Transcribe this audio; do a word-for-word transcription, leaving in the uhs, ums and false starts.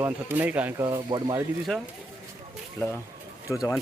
જવાનું થતું નહીં, કારણ કે બોર્ડ મારી દીધું છે. એટલે જો જવાનું.